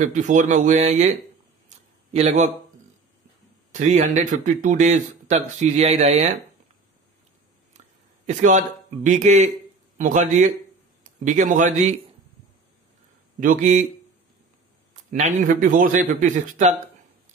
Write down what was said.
54 में हुए हैं। ये लगभग 352 डेज तक सीजेआई रहे हैं। इसके बाद बीके मुखर्जी जो कि 1954 से 56 तक।